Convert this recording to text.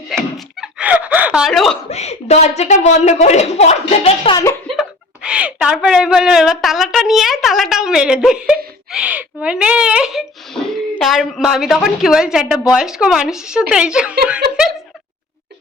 আরো দরজাটা বন্ধ করে পর্দাটা টানা। তারপরে আমি বললাম এবার তালাটা নিয়ে আয়, তালাটাও মেরে দে। মানে আর মামি তখন কি বলছে, একটা বয়স্ক মানুষের সাথে এইসব।